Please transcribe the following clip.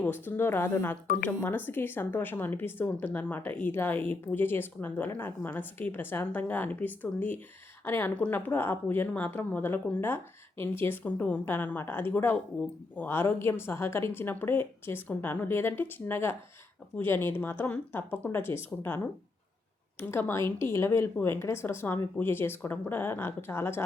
వస్తుందో రాదో నాకు కొంచెం మనసుకి సంతోషం అనిపిస్తూ ఉంటుందన్నమాట. ఇలా ఈ పూజ చేసుకున్నందువల్ల నాకు మనసుకి ప్రశాంతంగా అనిపిస్తుంది అని అనుకున్నప్పుడు ఆ పూజను మాత్రం వదలకుండా నేను చేసుకుంటూ ఉంటానన్నమాట. అది కూడా ఆరోగ్యం సహకరించినప్పుడే చేసుకుంటాను, లేదంటే చిన్నగా పూజ అనేది మాత్రం తప్పకుండా చేసుకుంటాను. ఇంకా మా ఇంటి ఇలవేల్పు వెంకటేశ్వర స్వామి పూజ చేసుకోవడం కూడా నాకు చాలా చాలా.